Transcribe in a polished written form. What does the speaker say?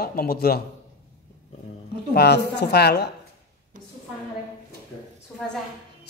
Và một giường. Và sofa nữa. Sofa đây. Sofa ra.